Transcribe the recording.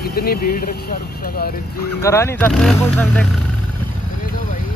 इतनी भीड़ रिक्शा रुक्शा का जी करा नहीं जाते कोई सा भी देख। तो भाई।